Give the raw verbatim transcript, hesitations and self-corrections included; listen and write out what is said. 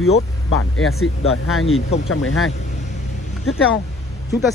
Vios bản E xịn đời hai nghìn không trăm mười hai. Tiếp theo chúng ta.